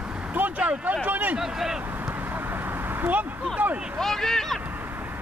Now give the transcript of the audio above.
Go on, Jared, go and join in. Go on, keep going.